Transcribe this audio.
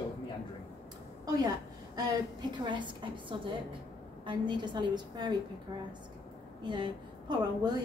Sort of meandering. Oh yeah, picaresque, episodic, and Needless Alley was very picaresque. You know, poor old William.